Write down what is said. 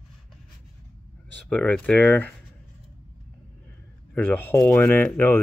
Split right there. There's a hole in it. Oh,